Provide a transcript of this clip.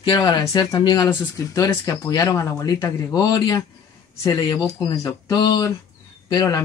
Quiero agradecer también a los suscriptores que apoyaron a la abuelita Gregoria. Se le llevó con el doctor, pero